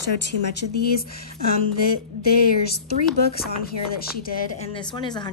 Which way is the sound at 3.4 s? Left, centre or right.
Left.